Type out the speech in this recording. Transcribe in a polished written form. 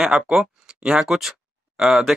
आपको यहाँ कुछ।